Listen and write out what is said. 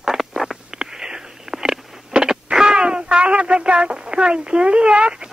Hi, I have a dog called Julia.